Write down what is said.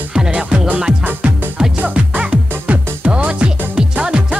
하늘의 황금마차. 얼치고 아! 좋지. 미쳐 미쳐.